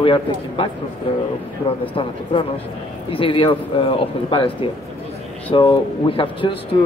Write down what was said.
We are taking back from the Standard to Khronos is the idea of hospitality. So we have chosen to